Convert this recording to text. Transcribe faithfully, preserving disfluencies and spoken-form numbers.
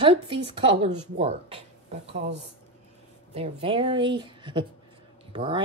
Hope these colors work because they're very bright.